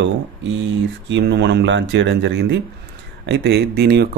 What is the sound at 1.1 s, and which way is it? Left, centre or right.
Speech, right.